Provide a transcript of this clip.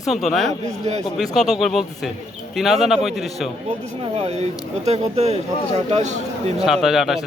তো না? বীজ কত করে বলতেছে? 3000 না 3500? বলতেছে না ভাই, এই কোথায় কোথায় 27 28 27 28।